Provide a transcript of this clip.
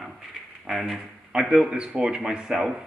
And I built this forge myself.